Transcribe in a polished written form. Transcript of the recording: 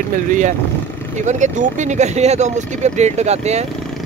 मिल रही है। इवन के धूप भी निकल रही है तो हम उसकी भी अपडेट लगाते हैं।